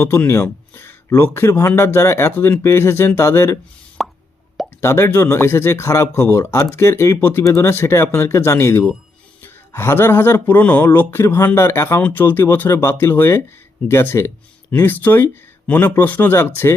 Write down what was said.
নতুন নিয়ম। লক্ষ্মীর ভাণ্ডার যারা এতদিন পেয়ে এসেছেন তাদের জন্য এসেছে খারাপ খবর। আজকের এই প্রতিবেদনে সেটাই আপনাদেরকে জানিয়ে দিব। হাজার হাজার পুরনো লক্ষ্মীর ভাণ্ডার অ্যাকাউন্ট চলতি বছরে বাতিল হয়ে গেছে। নিশ্চয়ই মনে প্রশ্ন জাগছে।